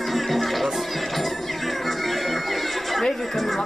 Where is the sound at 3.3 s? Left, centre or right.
Centre.